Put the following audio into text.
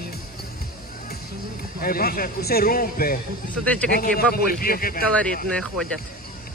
Se rompe. Смотрите, какие бабульки колоритные ходят.